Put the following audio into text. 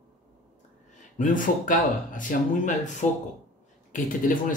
No enfocaba, hacía muy mal foco, que este teléfono.